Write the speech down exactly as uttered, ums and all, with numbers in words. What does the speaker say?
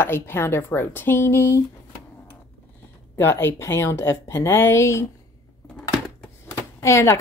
A pound of rotini. Got a pound of penne. And I